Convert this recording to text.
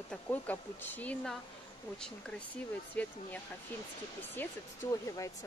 Такой капучино, очень красивый цвет меха. Финский песец отстегивается.